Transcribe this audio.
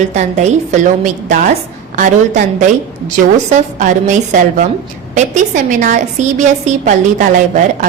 தந்தை பிலோமிக் தாஸ், அருள் தந்தை ஜோசப் அருமை செல்வம், பெத்தி செமினார் CBSE பள்ளி தலைவர்.